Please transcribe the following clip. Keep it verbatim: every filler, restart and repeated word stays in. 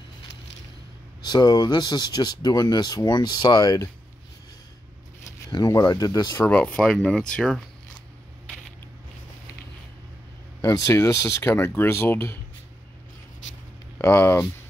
So this is just doing this one side, and what I did this for about five minutes here. And see, this is kinda grizzled. Um,